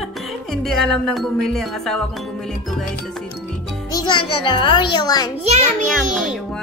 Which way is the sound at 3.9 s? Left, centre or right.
Centre.